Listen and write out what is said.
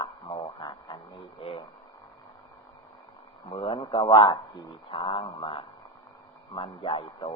โมหะอันนี้เอง เหมือนกับว่าขี่ช้างมา มันใหญ่โต